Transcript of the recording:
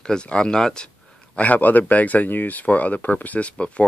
Because I have other bags I use for other purposes, but for